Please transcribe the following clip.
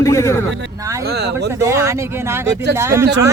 ನಾಯಿ ಬೊಗಳ್ತದೆ, ಆನೆಗೇನಾಗೋದಿಲ್ಲ.